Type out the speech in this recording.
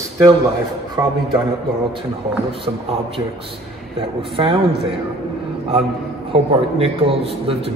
Still life, probably done at Laurelton Hall, of some objects that were found there. Hobart Nichols lived in